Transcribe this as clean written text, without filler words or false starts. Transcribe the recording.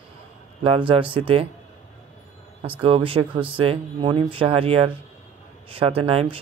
লাল জার্সিতে। আজকে অভিষেক হচ্ছে মুনিম শাহরিয়ার, সাথে নাইম।